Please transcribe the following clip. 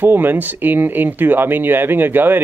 Performance into, I mean, you're having a go at